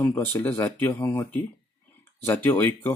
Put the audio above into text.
আছিলে জাতীয় সংহতি, জাতীয় ঐক্য।